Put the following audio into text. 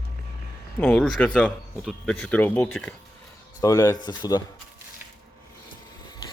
Ну, ручка ця отут на чотирьох болтиках вставляється сюди.